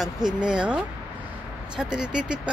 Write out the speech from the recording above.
않고 있네요. 차들이 띠띠빵.